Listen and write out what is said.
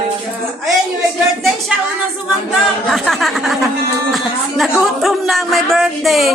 Ayan, yung may birthday siya, unang sumandok. Nagutom na ang may birthday.